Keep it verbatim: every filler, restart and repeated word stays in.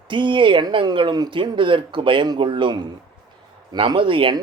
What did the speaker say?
தீய எண்ணங்களும் தீண்டுதற்கு பயம் கொள்ளும். நமது எண்ண.